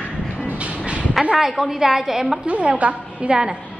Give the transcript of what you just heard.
Anh hai con đi ra cho em bắt chước theo con. Đi ra nè.